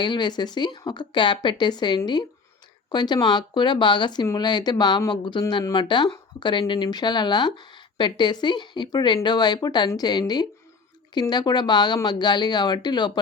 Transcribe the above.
Oil వేసేసి ఒక cap పెట్టేసేయండి. కొంచెం ఆకుకూర బాగా సిమ్లో అయితే బాగా మగ్గుతుందన్నమాట. ఒక 2 నిమిషాలు అలా పెట్టేసి ఇప్పుడు రెండో వైపు టర్న్ చేయండి. కింద కూడా బాగా మగ్గాలి కాబట్టి లోపల.